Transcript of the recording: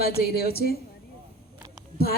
જઈ રહ્યો છે.